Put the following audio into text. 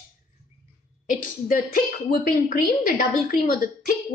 It's the thick whipping cream, the double cream or the thick